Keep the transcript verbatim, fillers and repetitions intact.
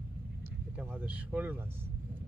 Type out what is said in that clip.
এটা আমাদের শোল মাছ।